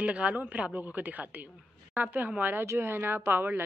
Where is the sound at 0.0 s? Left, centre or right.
Right.